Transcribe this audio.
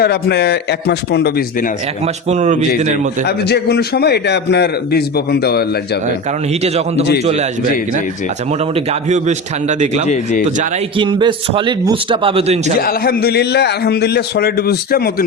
আর আপনার 1 মাস 15-20 দিন আছে। 1 মাস 15-20 দিনের মধ্যে। আপনি যে কোনো সময় এটা আপনার বীজ বপন দেওয়া যাবে। কারণ হিটে যখন তখন চলে আসবে আর কি, না? আচ্ছা, মোটামুটি গাভীও বেশ ঠান্ডা দেখলাম। তো যারাই কিনবে সলিড বুস্টটা পাবে তো ইনশাআল্লাহ। আলহামদুলিল্লাহ, আলহামদুলিল্লাহ, সলিড বুস্টটা মতন।